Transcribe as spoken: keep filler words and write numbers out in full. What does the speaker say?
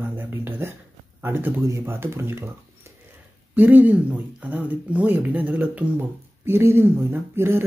அப்படின்றத அடுத்த பகுதியை பார்த்து புரிஞ்சுக்கலாம். பிரிதின் நோய், அதாவது நோய் அப்படின்னா இந்த இடத்துல துன்பம், பிரிதின் நோய்னா பிறர்.